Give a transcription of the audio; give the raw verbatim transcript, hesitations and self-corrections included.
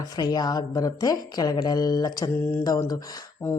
Fry ಆಗಿ ಬರುತ್ತೆ. ಕೆಳಗಡೆ ಎಲ್ಲ ಚಂದ ಒಂದು.